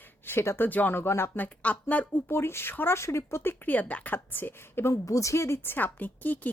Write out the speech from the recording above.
সেটা তো জনগণ আপনাকে আপনার উপরই সরাসরি প্রতিক্রিয়া দেখাচ্ছে এবং বুঝিয়ে দিচ্ছে আপনি কি কি।